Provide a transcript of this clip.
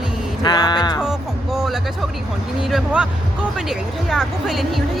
ถือว่าเป็นโชคของโก้แล้วก็โชคดีของที่นี่ด้วยเพราะว่าโก้เป็นเด็กอยุธยาโก้เคยเรียนที่อยุธ